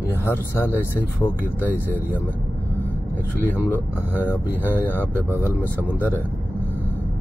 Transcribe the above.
ये हर साल ऐसे ही फोग गिरता है इस एरिया में। एक्चुअली हम लोग अभी हैं यहाँ पे, बगल में समुंदर है।